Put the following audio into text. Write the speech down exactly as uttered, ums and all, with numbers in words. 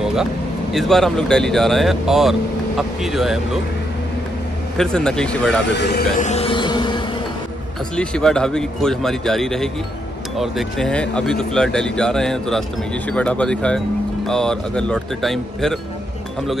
होगा। इस बार हम लोग दिल्ली जा रहे हैं और अब की जो है हम लोग फिर से नकली शिवा ढाबे पर रुक गए। असली शिवा ढाबे की खोज हमारी जारी रहेगी और देखते हैं। अभी तो फ़िलहाल दिल्ली जा रहे हैं तो रास्ते में ये शिवा ढाबा दिखा है और अगर लौटते टाइम फिर हम लोग।